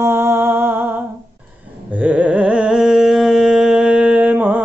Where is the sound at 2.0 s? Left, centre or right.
Right.